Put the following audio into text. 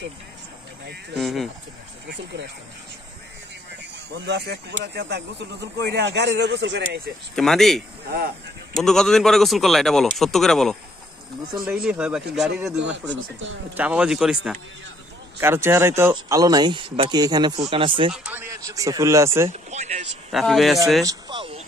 হুম হুম বন্ধু আছে পুরা চেতা গোসল গোসল কইরা গাড়ির গোসল করে আইছে। কি মাদি? হ্যাঁ। বন্ধু কতদিন পরে গোসল করলা এটা বলো, সত্য করে বলো। গোসল ডেইলি হয়, বাকি গাড়ির 2 মাস পরে গোসল করে। চাপাবাজি করিস না, কারো চেহারায় তো আলো নাই। বাকি এখানে ফুরকান আছে, সফুল্লাহ আছে, রাফি ভাই আছে।